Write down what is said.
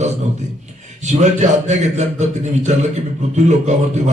नव्हती. शिवाची आज्ञा घेतल्यानंतर तिने विचारलं की मी पृथ्वी लोकावरती.